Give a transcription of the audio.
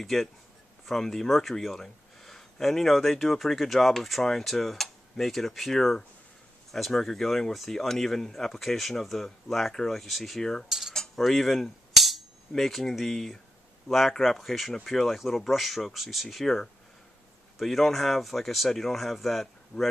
Get from the mercury gilding. And you know, they do a pretty good job of trying to make it appear as mercury gilding with the uneven application of the lacquer like you see here, or even making the lacquer application appear like little brush strokes you see here. But you don't have, like I said, you don't have that